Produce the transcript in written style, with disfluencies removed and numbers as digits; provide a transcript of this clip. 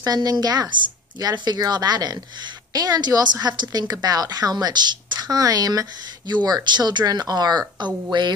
Spend in gas. You got to figure all that in. And you also have to think about how much time your children are away.